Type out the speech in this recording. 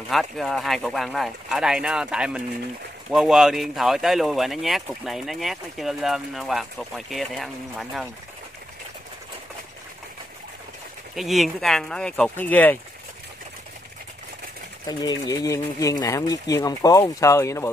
Hết hai cục ăn đây. Ở đây nó tại mình quơ quơ điện thoại tới lui rồi nó nhát cục này, nó nhát nó chưa lên và cục ngoài kia thì ăn mạnh hơn. Cái viên thức ăn nó cái cục cái ghê. Cái viên vậy, viên này không biết viên ông cố ông sơ vậy nó bự.